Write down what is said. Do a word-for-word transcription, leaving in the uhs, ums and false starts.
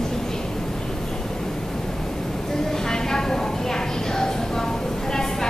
细菌。这是含刚果红培养液的全光谱，它在四百。